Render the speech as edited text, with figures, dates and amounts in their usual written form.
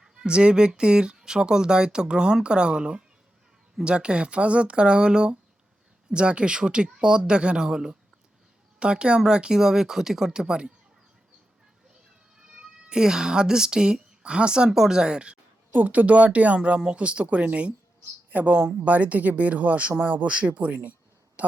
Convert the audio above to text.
যে ব্যক্তির সকল দায়িত্ব গ্রহণ করা হলো, যাকে হেফাজত করা হলো, যাকে সঠিক পথ দেখানো হলো, তাকে আমরা কিভাবে ক্ষতি করতে পারি? এই হাদিসটি হাসান পর্যায়ের। উক্ত দোয়াটি আমরা মুখস্থ করে নেই এবং বাড়ি থেকে বের হওয়ার সময় অবশ্যই পড়ে নেই।